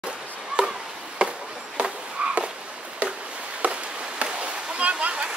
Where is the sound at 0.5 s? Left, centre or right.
Right.